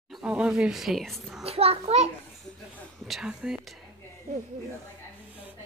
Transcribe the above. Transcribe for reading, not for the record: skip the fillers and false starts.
All over your face. Chocolate. Chocolate? Mm-hmm.